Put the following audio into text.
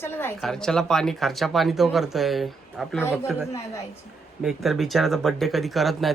चला जायचं. खर्चाला पाणी, खर्चा पाणी तो करतोय आपल्याला फक्त. काही गरज नाही जायची. मी एकतर बिचाराचा बर्थडे कधी करत नाही.